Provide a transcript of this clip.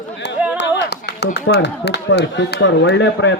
Super super super, ಒಳ್ಳೆ ಪ್ರಯತ್ನ.